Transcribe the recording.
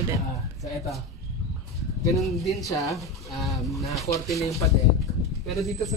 So eto. Ganun din siya, na korte na yung pader. Pero dito sa